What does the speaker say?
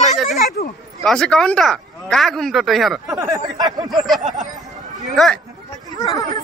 तसे कहन त कहाँ घुम्टो त यहाँ?